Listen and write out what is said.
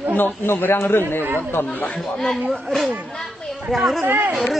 Nôm riang rưng ne, ton. Nôm rưng. Riang rưng, rưng.